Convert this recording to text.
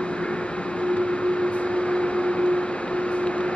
(no speech)